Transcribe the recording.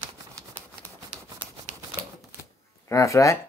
Then after that,